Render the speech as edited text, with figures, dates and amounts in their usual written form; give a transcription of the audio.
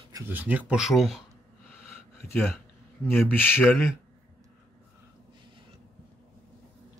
Что-то снег пошел, хотя не обещали.